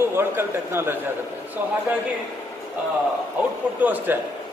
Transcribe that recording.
Vertical technology ಆಗುತ್ತೆ. So ಹಾಗಾಗಿ output ಅಷ್ಟೇ.